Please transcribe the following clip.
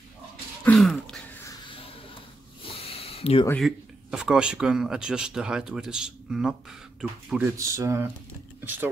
You of course you can adjust the height with this knob to put it in storage.